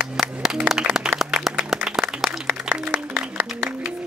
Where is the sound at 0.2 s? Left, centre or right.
Centre.